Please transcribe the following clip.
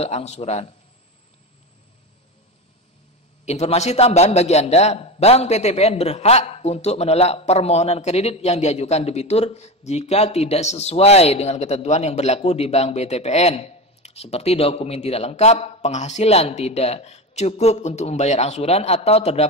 Angsuran. Informasi tambahan bagi Anda, Bank BTPN berhak untuk menolak permohonan kredit yang diajukan debitur jika tidak sesuai dengan ketentuan yang berlaku di Bank BTPN, seperti dokumen tidak lengkap, penghasilan tidak cukup untuk membayar angsuran, atau terdapat